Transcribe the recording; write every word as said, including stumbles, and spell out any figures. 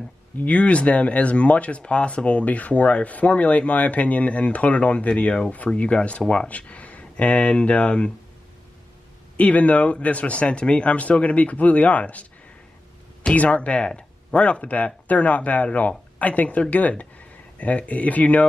Use them as much as possible before I formulate my opinion and put it on video for you guys to watch. And um, even though this was sent to me, I'm still gonna be completely honest. These aren't bad. Right off the bat, they're not bad at all. I think they're good. Uh, if you know